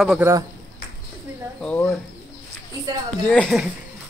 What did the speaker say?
बकरा और ये।